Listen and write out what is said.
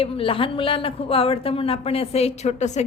लहान मुलांना खूप आवडतं म्हणून आपण असं एक छोटंसं.